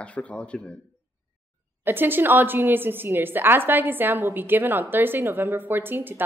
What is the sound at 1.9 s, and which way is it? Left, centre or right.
A woman's voice, right.